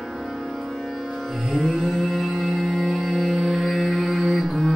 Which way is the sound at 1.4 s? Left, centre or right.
Centre.